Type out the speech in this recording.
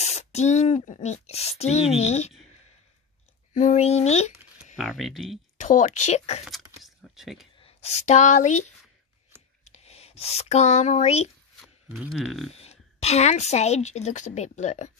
Steenie, Mareanie, Mareanie, Torchic, Starly, Skarmory, Pansage. It looks a bit blue.